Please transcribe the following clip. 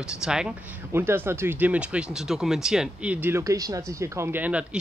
Zu zeigen und das natürlich dementsprechend zu dokumentieren. Die Location hat sich hier kaum geändert.